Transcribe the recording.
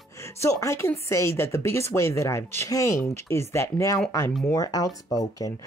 So I can say that the biggest way that I've changed is that now I'm more outspoken.